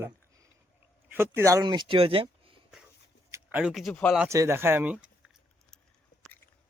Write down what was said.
সত্যি দারুণ মিষ্টি হয়েছে। আরও কিছু ফল আছে, দেখাই আমি।